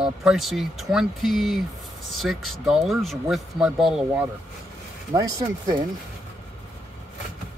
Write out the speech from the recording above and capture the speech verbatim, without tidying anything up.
Uh, pricey, twenty-six dollars with my bottle of water. Nice and thin.